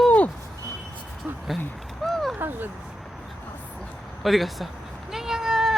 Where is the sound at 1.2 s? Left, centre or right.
Centre.